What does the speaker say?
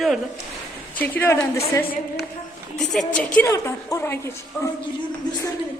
Oradan. Çekil oradan dış ses. Dış ses çekil oradan. Oraya geç. Aa, geliyorum, göster beni.